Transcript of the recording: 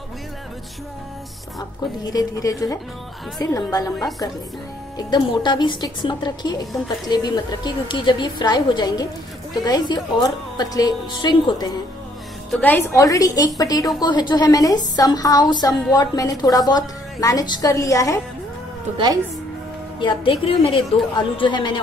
तो आपको धीरे धीरे जो है इसे लंबा लंबा कर लेना है। एकदम मोटा भी स्टिक्स मत रखिए, एकदम पतले भी मत रखिए, क्योंकि जब ये फ्राई हो जाएंगे तो गाइज ये और पतले श्रिंक होते हैं। तो गाइज ऑलरेडी एक पटेटो को जो है मैंने समहाउ समवॉट मैंने थोड़ा बहुत मैनेज कर लिया है। तो गाइज ये आप देख रहे हो मेरे दो आलू जो है मैंने।